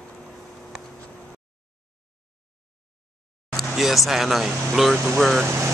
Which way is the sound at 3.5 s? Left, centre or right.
Centre.